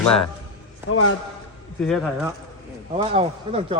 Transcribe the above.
มา เพราะว่าสิเฮ็ดให้เนาะเพราะว่าเอาไม่ต้องจอด